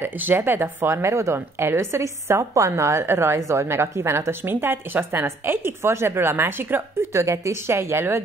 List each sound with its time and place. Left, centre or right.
0.0 s a woman's voice: right